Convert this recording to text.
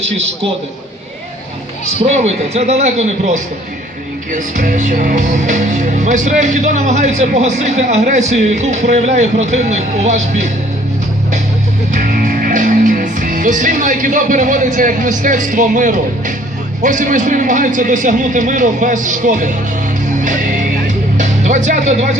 Шкоди. Спробуйте, це далеко не просто. Майстри айкідо намагаються погасити агресію, яку проявляє противник у ваш бік. Дослівно айкідо переводиться як мистецтво миру. Ось і майстри намагаються досягнути миру без шкоди. 20 20.